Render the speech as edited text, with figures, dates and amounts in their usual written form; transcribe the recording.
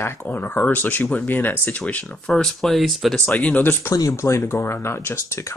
Back on her so she wouldn't be in that situation in the first place. But it's like, you know, there's plenty of blame to go around, not just to